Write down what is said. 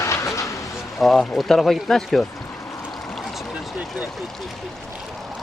Aa, o tarafa gitmez ki o.